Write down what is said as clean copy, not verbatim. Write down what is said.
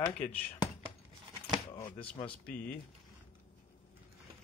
Package. Oh, this must be.